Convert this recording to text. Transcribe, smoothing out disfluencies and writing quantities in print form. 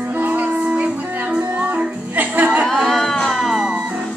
You can swim without water. Wow.